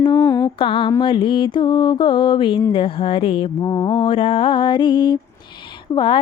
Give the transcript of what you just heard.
કામ લીધું ગોવિંદ હરે મોરારી.